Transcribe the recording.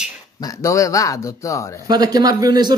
Ma dove va, dottore? Vado a chiamarvi un esorcista.